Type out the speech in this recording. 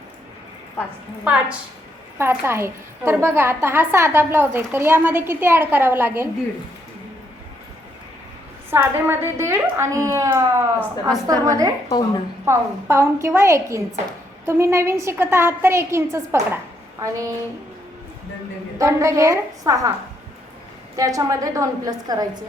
5. 5. 5 आहे. तर बघा, आता हा साधा ब्लाऊज आहे, तर यामध्ये किती ॲड करावं लागेल? 1.5. साधेमध्ये 1.5 आणि अस्तरमध्ये पाऊण. पाऊण. पाऊण किंवा 1 इंच. तुम्ही नवीन शिकत आहात तर 1 इंचच पकडा. आणि दंडघेर? 6, त्याच्यामध्ये 2 प्लस करायचे.